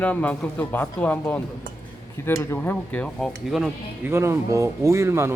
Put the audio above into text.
만큼 또 맛도 한번 기대를 좀 해볼게요. 이거는 뭐 5일만.